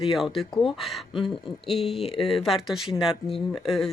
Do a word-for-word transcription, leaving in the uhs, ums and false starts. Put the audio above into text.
Periodyku i warto się nad nim.